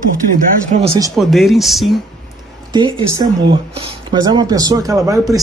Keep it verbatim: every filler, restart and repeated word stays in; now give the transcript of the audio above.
Oportunidade para vocês poderem sim ter esse amor. Mas é uma pessoa que ela vai precisar.